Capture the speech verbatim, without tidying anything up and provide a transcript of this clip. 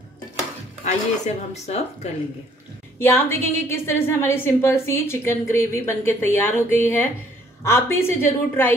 आइए इसे अब हम सर्व कर लेंगे। यहाँ आप देखेंगे किस तरह से हमारी सिंपल सी चिकन ग्रेवी बनके तैयार हो गई है। आप भी इसे जरूर ट्राई।